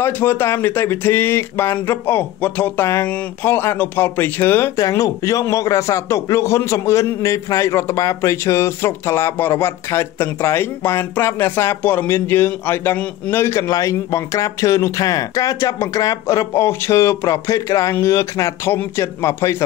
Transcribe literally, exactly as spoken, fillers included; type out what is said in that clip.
ដោយធ្វើតាមនីតិវិធីបានរឹបអូសវត្ថុតាងផលអនុផលព្រៃឈើទាំងនោះយកមករក្សាទុក។ លោកហ៊ុនសំអឿននៃផ្នែករដ្ឋបាលព្រៃឈើស្រុកថាឡាបរិវ៉ាត់ខេត្តស្ទឹងត្រែងបានប្រាប់អ្នកសារព័ត៌មានយើងឲ្យដឹងនៅកន្លែងបង្ក្រាបឈើនោះថា ការចាប់បង្ក្រាបរឹបអូសឈើប្រភេទក្តារងឿខ្នាតធំជិតម្ភៃ។